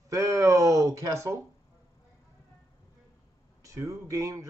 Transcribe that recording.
Phil Kessel. 2-game.